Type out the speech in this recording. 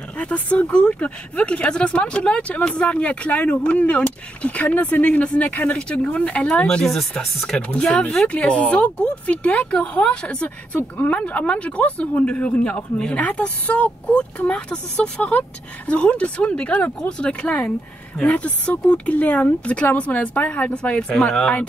Er hat das so gut gemacht. Wirklich, also dass manche Leute immer so sagen, ja, kleine Hunde und die können das ja nicht und das sind ja keine richtigen Hunde. Ey, Leute. Immer dieses, das ist kein Hund für mich. Ja, wirklich. Also so gut, wie der gehorcht. Also so manche großen Hunde hören ja auch nicht. Und er hat das so gut gemacht, das ist so verrückt. Also Hund ist Hund, egal ob groß oder klein. Und er hat das so gut gelernt. Also klar muss man das beihalten, das war jetzt mal ein